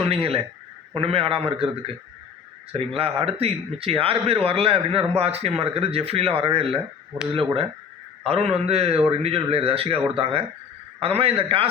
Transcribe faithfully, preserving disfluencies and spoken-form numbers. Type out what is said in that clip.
சொன்னீங்களே ஒன்றுமே ஆடாமல் இருக்கிறதுக்கு, சரிங்களா? அடுத்து மிச்சம் யார் பேர் வரல அப்படின்னா ரொம்ப ஆச்சரியமாக இருக்கிறது, ஜெஃப்ரிலாம் வரவே இல்லை ஒரு இதில் கூட. அருண் வந்து ஒரு இண்டிவிஜுவல் பிளேயர் தர்ஷிகா கொடுத்தாங்க. அந்த மாதிரி இந்த டாஸ்க்.